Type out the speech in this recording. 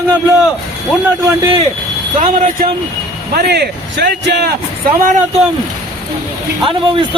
రాజ్యాంగంలో ఉన్నటువంటి సామరస్యం మరి స్వేచ్ఛ, సమానత్వం అనుభవిస్తూ.